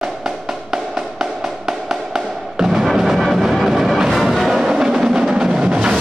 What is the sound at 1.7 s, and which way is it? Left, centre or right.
Music, centre.